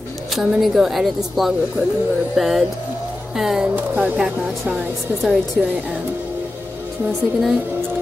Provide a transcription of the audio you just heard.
So I'm gonna go edit this vlog real quick and go to bed and probably pack my electronics because it's already 2 a.m. Do you want to say goodnight?